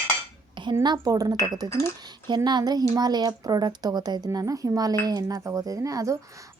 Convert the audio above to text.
ಹೆನ್ನ ಪೌಡ್ರನ್ನ ತೊಗೋತಿದ್ದೀನಿ. ಹೆನ್ನ ಅಂದರೆ ಹಿಮಾಲಯ ಪ್ರಾಡಕ್ಟ್ ತೊಗೋತಾ ಇದ್ದೀನಿ ನಾನು. ಹಿಮಾಲಯ ಹೆನ್ನ ತೊಗೋತಿದ್ದೀನಿ. ಅದು.